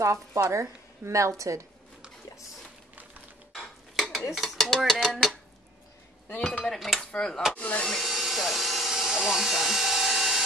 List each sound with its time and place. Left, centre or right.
0.0 s a woman's voice: right
3.5 s dishes: centre
4.3 s speech: centre
4.9 s dishes: centre
6.6 s dishes: centre
7.1 s speech: centre
7.8 s a sound: centre